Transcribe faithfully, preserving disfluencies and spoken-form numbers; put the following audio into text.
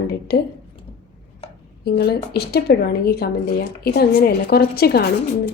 കണ്ടിട്ട് നിങ്ങൾ ഇഷ്ടപ്പെടുവാണെങ്കിൽ കമൻറ്റ് ചെയ്യുക. ഇതങ്ങനെയല്ല, കുറച്ച് കാണും.